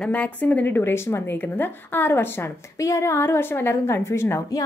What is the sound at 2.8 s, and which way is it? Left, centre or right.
A woman's voice, left.